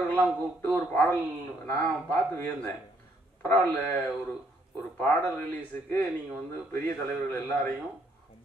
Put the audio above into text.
எல்லாம் கூப்பிட்டு ஒரு பாடல் நான் பார்த்து வியந்தேன். பரவாயில்ல, ஒரு பாடல் ரிலீஸுக்கு நீங்கள் வந்து பெரிய தலைவர்கள் எல்லாரையும்.